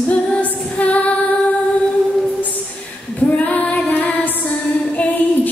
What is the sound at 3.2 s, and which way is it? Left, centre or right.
Female singing, left.